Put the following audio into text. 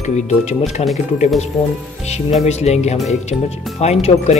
भी 2 चम्मच खाने के 2 टेबलस्पून, शिमला मिर्च लेंगे हम 1 चम्मच, फाइन चॉप करेंगे।